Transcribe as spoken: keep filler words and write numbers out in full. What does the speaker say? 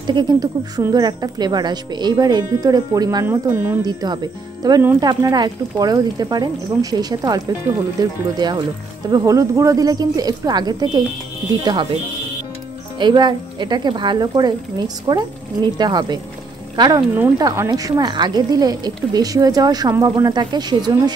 থেকে কিন্তু খুব সুন্দর একটা ফ্লেভার আসবে। এইবার এর ভিতরে পরিমাণ মতো নুন দিতে হবে, তবে নুনটা আপনারা একটু পরেও দিতে পারেন এবং সেই সাথে অল্প একটু হলুদের গুঁড়ো দেওয়া হলো। তবে হলুদ গুঁড়ো দিলে কিন্তু একটু আগে থেকেই দিতে হবে। এইবার এটাকে ভালো করে মিক্স করে নিতে হবে, কারণ নুনটা অনেক সময় আগে দিলে একটু বেশি হয়ে যাওয়ার সম্ভাবনা থাকে, সেজন্য।